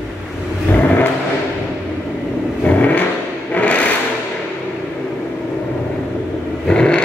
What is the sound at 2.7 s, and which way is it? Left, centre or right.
Vehicle, left.